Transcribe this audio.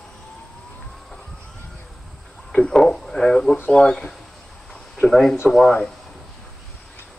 Oh, it looks like Janine's away.